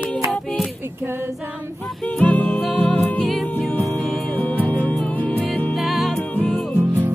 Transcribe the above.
Happy because I'm happy. Clap along if you feel like a room without a roof.